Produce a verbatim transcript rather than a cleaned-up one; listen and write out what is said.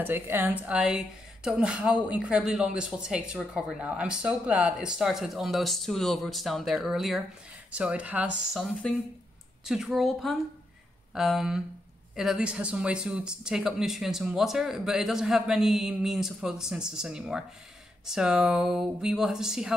And I don't know how incredibly long this will take to recover now. I'm so glad it started on those two little roots down there earlier, so it has something to draw upon. Um, it at least has some way to take up nutrients and water, but it doesn't have many means of photosynthesis anymore. So we will have to see how